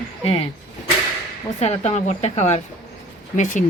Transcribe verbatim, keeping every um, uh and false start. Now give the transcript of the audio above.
হ্যাঁ, ও ছাড়া তো আমার ভর্তা খাওয়ার মেশিন।